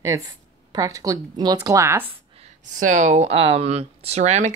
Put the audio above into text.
It's practically, well, it's glass. So, ceramic.